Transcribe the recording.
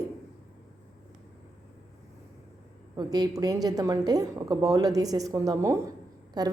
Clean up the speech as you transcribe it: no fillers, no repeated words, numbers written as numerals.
Okay, ఇప్పుడు ఏం చేద్దామంటే ఒక బౌల్లో తీసేసుకుందాము.